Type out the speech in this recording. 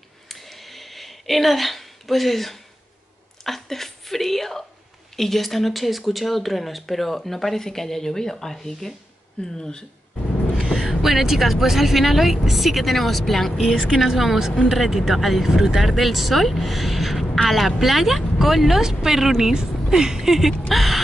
Y nada, pues eso. Hace frío. Y yo esta noche he escuchado truenos, pero no parece que haya llovido, así que no sé. Bueno, chicas, pues al final hoy sí que tenemos plan. Y es que nos vamos un ratito a disfrutar del sol a la playa con los perrunis.